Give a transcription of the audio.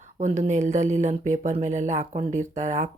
ಒಂದು ನೆಲದಲ್ಲಿ ಇಲ್ಲ ಒಂದು ಪೇಪರ್ ಮೇಲೆಲ್ಲ ಹಾಕ್ಕೊಂಡಿರ್ತಾರೆ.